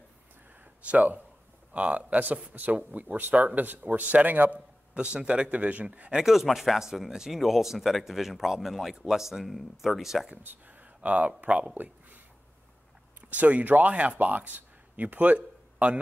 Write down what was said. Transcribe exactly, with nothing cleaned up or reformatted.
So uh, that's a, so we, we're starting to, we're setting up the synthetic division, and it goes much faster than this. You can do a whole synthetic division problem in like less than thirty seconds, uh, probably. So you draw a half box, you put a